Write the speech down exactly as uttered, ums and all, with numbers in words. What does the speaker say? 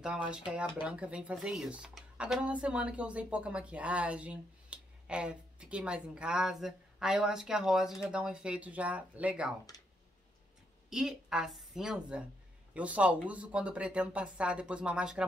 Então eu acho que aí a branca vem fazer isso. Agora, na semana que eu usei pouca maquiagem, é, fiquei mais em casa, aí eu acho que a rosa já dá um efeito já legal. E a cinza, eu só uso quando eu pretendo passar depois uma máscara.